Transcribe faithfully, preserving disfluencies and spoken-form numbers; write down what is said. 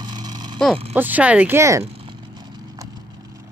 Oh, let's try it again.